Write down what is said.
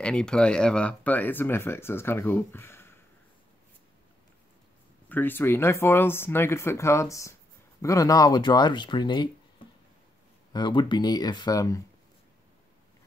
Any play ever, but it's a mythic, so it's kind of cool. Pretty sweet. No foils, no good flip cards. We've got a Gnarlwood Dryad, which is pretty neat. It would be neat if